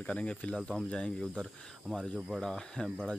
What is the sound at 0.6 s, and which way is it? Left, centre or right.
Speech, centre.